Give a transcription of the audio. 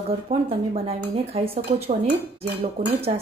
વગર પણ તમે બનાવીને ખાઈ શકો છો અને જે લોકોને ચા.